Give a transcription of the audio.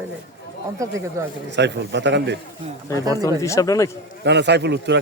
অন্তর থেকে দোয়া করি। সাইফুল বাতাকান্দির। এই বর্তমান হিসাবটা নাকি? না না, সাইফুল উত্তরা।